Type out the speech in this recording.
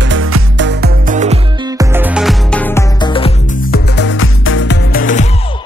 (no speech)